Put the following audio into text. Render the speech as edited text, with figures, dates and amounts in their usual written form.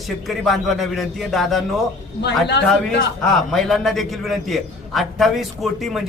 शेतकरी बांधवांना विनंती आहे दादांनो, 28, हा महिलांना देखील विनंती आहे, 28 कोटी म्हणजे.